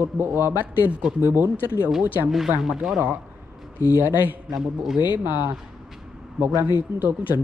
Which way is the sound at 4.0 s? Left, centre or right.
Right.